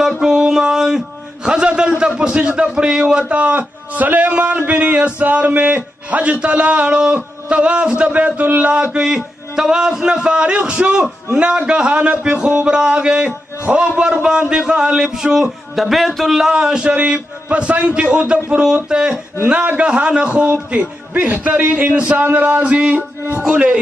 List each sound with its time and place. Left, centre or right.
0.2 s a man's voice: centre; by 23.4 s right
23.4 s a man's voice: centre